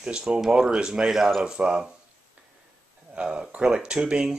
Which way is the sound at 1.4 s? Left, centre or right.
Centre.